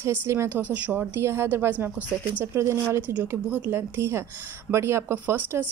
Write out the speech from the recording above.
इसलिए मैंने थोड़ा सा शॉर्ट दिया है, अदरवाइज़ मैं आपको सेकंड चैप्टर देने वाली थी जो कि बहुत लेंथी है, बट ये आपका फर्स्ट है।